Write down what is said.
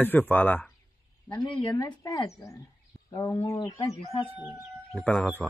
学发了。那边也没饭子，我搬去好处。你搬哪个处？